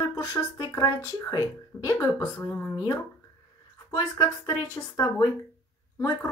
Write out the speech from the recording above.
Пушистой крольчихой бегаю по своему миру в поисках встречи с тобой, мой.